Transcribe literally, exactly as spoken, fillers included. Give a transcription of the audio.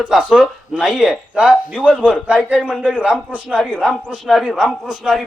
असं नाहीये का? दिवसभर काही काही मंडळी रामकृष्ण हरी, रामकृष्ण हरी, रामकृष्ण हरी.